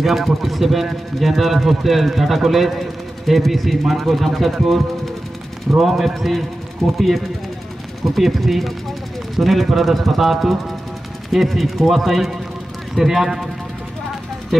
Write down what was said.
47 General Hostel Tata College, ABC Mango Jamshedpur, Rome FC Kuti FC, Sunil Brothers Patratu, KC Kuasai, Serian.